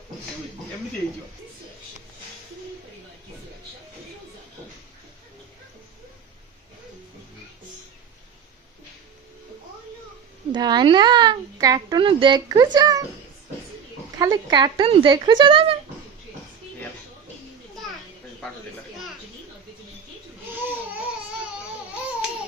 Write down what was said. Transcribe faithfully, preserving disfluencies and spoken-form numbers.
ଏମିତି ହେଇଯିବ। ଧନ, କାର୍ଟୁନ ଦେଖୁଛ? ଖାଲି କାର୍ଟୁନ ଦେଖୁଛ ତମେ? ପାଠ।